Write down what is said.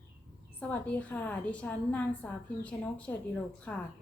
สวัสดีค่ะ ดิฉันนางสาวพิมพ์ชนกเฉิดดิลกค่ะ